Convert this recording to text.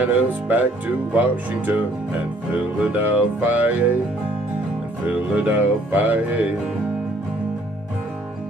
Us back to Washington and Philadelphia, and Philadelphia.